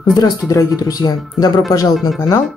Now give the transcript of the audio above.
Здравствуйте, дорогие друзья! Добро пожаловать на канал.